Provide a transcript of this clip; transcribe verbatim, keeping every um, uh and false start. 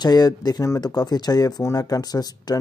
अच्छा ये देखने में तो काफ़ी अच्छा ये फ़ोन है, कंसिस्टेंट।